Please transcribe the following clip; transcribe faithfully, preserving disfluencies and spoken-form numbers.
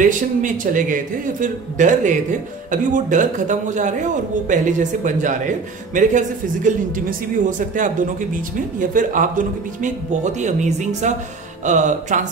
में चले गए थे या फिर डर रहे थे, अभी वो डर खत्म हो जा रहे हैं और वो पहले जैसे बन जा रहे हैं। मेरे ख्याल से फिजिकल इंटीमेसी भी हो सकता है आप दोनों के बीच में, या फिर आप दोनों के बीच में एक बहुत ही अमेजिंग सा ट्रांस।